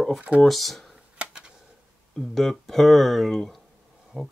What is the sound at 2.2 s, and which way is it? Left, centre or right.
Speech, centre.